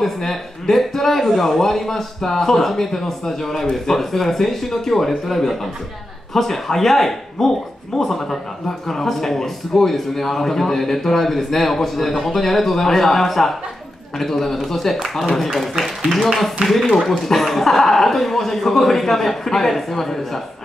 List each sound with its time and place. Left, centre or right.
0.0 s a man's voice: centre
6.3 s a man's voice: centre
16.6 s speech: right
16.9 s a man's voice: centre